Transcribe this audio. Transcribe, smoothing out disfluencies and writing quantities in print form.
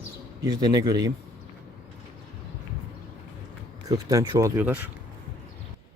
Bir de ne göreyim. Kökten çoğalıyorlar.